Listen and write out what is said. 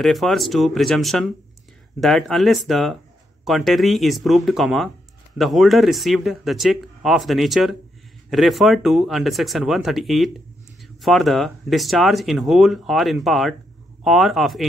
Refers to presumption that unless the contrary is proved, comma, the holder received the check of the nature referred to under section 138 for the discharge in whole or in part or of.